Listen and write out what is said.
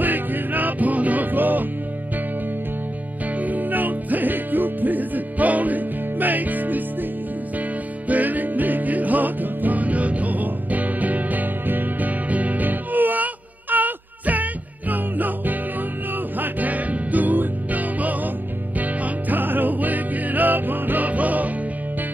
Waking up on the floor. No, thank you, please. It only makes me sneeze. Then it make it hard to find the door. Oh, oh, say no, no, no, no, I can't do it no more. I'm tired of waking up on the floor.